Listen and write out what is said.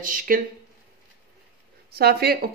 الشكل صافي.